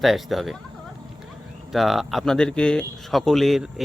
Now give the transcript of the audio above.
আসতে হবে। তা আপনাদেরকে সকলের।